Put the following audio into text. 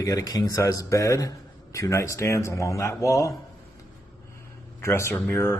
You got a king-size bed, two nightstands along that wall, dresser mirror.